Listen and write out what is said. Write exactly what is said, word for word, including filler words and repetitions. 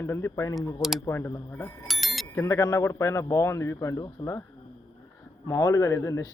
ఉంది, పైన ఇంకొక వ్యూ పాయింట్ ఉందన్నమాట. కింద కన్నా కూడా పైన బాగుంది వ్యూ పాయింట్, అసలు మామూలుగా లేదు. నెక్స్ట్.